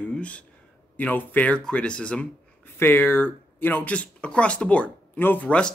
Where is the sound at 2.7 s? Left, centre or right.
Left.